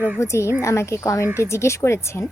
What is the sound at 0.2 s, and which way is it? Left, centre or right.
Speech, left.